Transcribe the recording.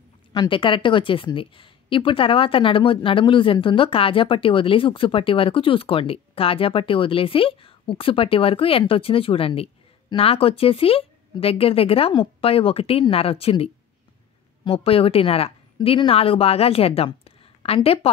అంతే, కరెక్ట్గా వచ్చేసింది. ఇప్పుడు తర్వాత నడుము లూజ్ ఎంత ఉందో కాజా పట్టి వదిలేసి ఉక్సు పట్టి వరకు చూసుకోండి. కాజా పట్టి వదిలేసి ఉక్సు పట్టి వరకు ఎంత వచ్చిందో చూడండి. నాకు వచ్చేసి దగ్గర దగ్గర 31.5 వచ్చింది. 31.5. దీన్ని 4 భాగాలు చేద్దాం. అంటే